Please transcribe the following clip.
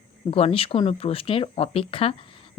গণেশ কোনো প্রশ্নের অপেক্ষা।